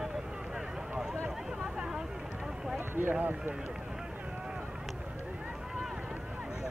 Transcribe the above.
Yeah, halfway.